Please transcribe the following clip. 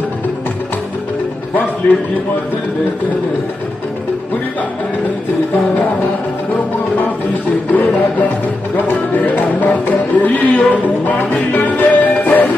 First lady wọn tẹ́lẹ̀ tẹ́lẹ̀. Mo ní bàbá rẹ̀ ti kára ló wọ́n máa fi ṣègbéraga. Lọ́mọdé aláfẹ́. Èyí yóò mú wa ní ilé.